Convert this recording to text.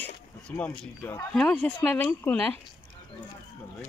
A co mám říkat? No, že jsme venku, ne? No, jsme venku.